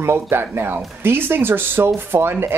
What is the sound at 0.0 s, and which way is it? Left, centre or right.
Speech, right.